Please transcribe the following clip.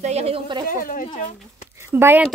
Ya se hizo un fresco. Vaya.